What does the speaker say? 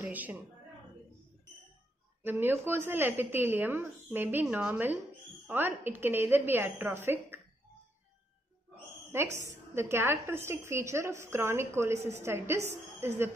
The mucosal epithelium may be normal or it can either be atrophic. Next, the characteristic feature of chronic cholecystitis is the